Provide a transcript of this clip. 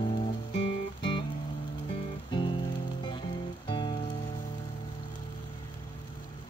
(no speech)